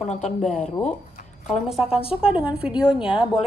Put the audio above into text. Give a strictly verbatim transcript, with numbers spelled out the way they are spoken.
Penonton baru. Kalau misalkan suka dengan videonya, boleh.